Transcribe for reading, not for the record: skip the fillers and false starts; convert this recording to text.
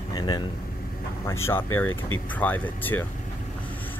And then my shop area can be private too.